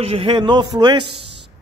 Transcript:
Renault Fluence.